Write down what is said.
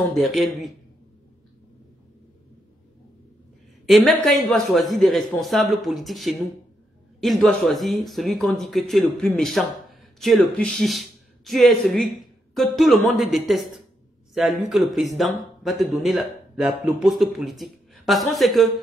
Derrière lui. Et même quand il doit choisir des responsables politiques chez nous, il doit choisir celui qu'on dit que tu es le plus méchant, tu es le plus chiche, tu es celui que tout le monde déteste. C'est à lui que le président va te donner le poste politique. Parce qu'on sait que